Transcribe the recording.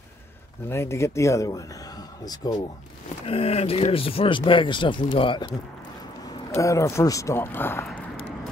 I need to get the other one. Let's go. And here's the first bag of stuff we got at our first stop.